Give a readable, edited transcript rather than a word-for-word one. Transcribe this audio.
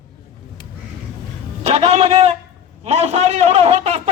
जगामध्ये मांसाहारी एवढं होत असताना.